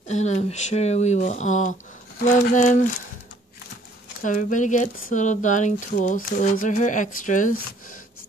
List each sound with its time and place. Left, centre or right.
0.1 s speech: left
4.2 s speech: left